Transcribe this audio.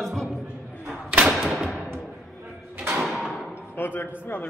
Z dupy. O, to jakiś zmiany.